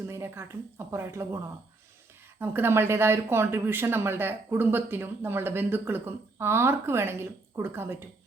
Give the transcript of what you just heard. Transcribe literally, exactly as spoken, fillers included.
ന്നതിനെക്കാട്ടിലും അപ്പുറമായിട്ടുള്ള ഗുണമാണ്. നമുക്ക് നമ്മളുടേതായ ഒരു കോൺട്രിബ്യൂഷൻ നമ്മളുടെ കുടുംബത്തിനും നമ്മളുടെ ബന്ധുക്കൾക്കും ആർക്ക് വേണമെങ്കിലും കൊടുക്കാൻ പറ്റും.